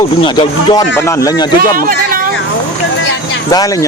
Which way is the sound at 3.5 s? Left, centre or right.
Centre.